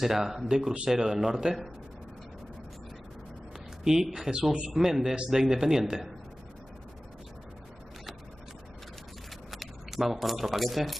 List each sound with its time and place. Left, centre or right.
0.0 s speech: centre
3.8 s speech: centre
4.3 s speech: right
4.6 s speech: centre
9.5 s speech: centre